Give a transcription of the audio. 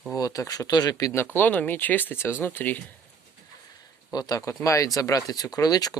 Вот, так що теж під наклоном і чиститься знутрі. Отак от мають забрати цю кроличку.